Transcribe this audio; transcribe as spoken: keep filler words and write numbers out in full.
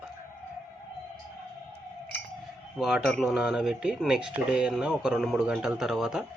వాటర్లో నానబెట్టి next day అన్న ఒక రెండు మూడు గంటల తర్వాత.